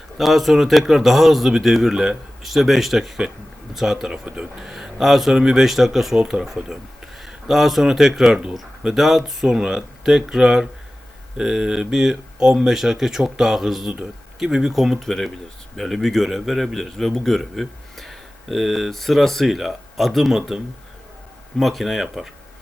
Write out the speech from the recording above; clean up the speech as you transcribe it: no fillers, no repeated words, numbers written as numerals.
Daha sonra tekrar daha hızlı bir devirle işte 5 dakika sağ tarafa dön. Daha sonra bir 5 dakika sol tarafa dön. Daha sonra tekrar dur. Ve daha sonra tekrar bir 15 dakika çok daha hızlı dön gibi bir komut verebiliriz. Böyle bir görev verebiliriz. Ve bu görevi sırasıyla adım adım makine yapar.